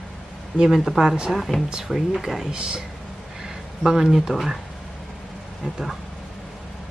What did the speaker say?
Hindi man to para sa akin. It's for you guys. Abangan nyo to ah. Ito.